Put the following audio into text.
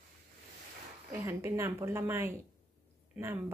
ไปหั้นเป็นน้ำผลไม้ น้ำ